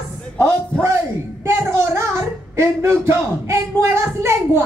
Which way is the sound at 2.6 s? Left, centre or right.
Right.